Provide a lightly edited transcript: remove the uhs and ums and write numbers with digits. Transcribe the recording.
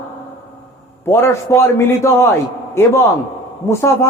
পরস্পর মিলিত হয় এবং মুসাফা।